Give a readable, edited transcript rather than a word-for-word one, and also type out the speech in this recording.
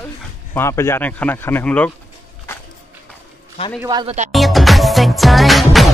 वहाँ पे जा रहे हैं खाना खाने हम लोग। खाने के बाद बता।